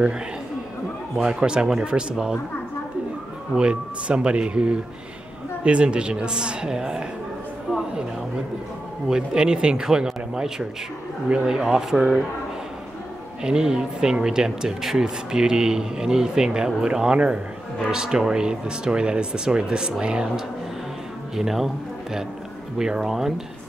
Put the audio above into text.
Well, of course, I wonder, first of all, would somebody who is indigenous, would anything going on at my church really offer anything redemptive, truth, beauty, anything that would honor their story, the story that is the story of this land, that we are on?